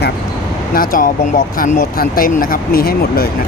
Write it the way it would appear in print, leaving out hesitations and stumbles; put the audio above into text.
ครับ หน้าจอบ่งบอกถ่านหมดถ่านเต็มนะครับ มีให้หมดเลยนะ